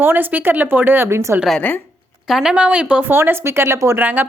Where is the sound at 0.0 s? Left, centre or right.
Right.